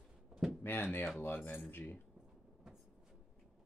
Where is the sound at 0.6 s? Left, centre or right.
Left.